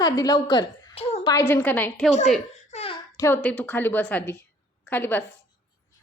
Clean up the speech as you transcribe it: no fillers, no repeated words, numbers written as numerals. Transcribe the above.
आधी लवकर. पाहिजे का नाही? ठेवते ठेवते, तू खाली बस आधी, खाली बस.